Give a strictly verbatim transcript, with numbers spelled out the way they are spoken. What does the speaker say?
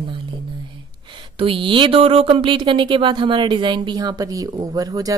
बना लेना है। तो ये दो रो कंप्लीट करने के बाद हमारा डिजाइन भी यहाँ पर ये ओवर हो जाता।